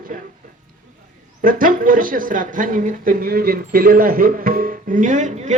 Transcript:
प्रथम वर्ष श्राद्धानिमित्त नियोजन केलेलं आहे.